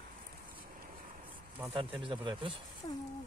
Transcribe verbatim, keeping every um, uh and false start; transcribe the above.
Mantarın temizliğini de burada yapıyoruz.